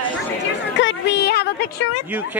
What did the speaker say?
Could we have a picture with you?